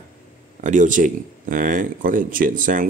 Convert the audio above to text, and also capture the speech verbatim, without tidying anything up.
điều chỉnh. Đấy, có thể chuyển sang.